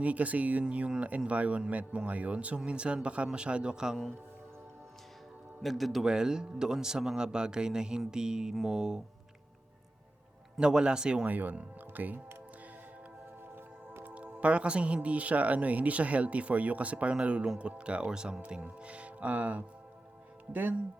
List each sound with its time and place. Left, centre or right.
0.0 s speech: right
5.6 s a man's voice: centre
6.1 s speech: centre
10.6 s speech: centre
11.3 s speech: right
14.0 s speech: right